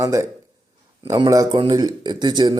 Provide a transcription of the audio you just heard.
നമ്മുടെ അക്കൗണ്ടിൽ എത്തിച്ചേരുന്ന.